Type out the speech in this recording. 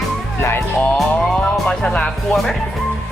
ไหน อ๋อปลาฉลามกลัวไหม?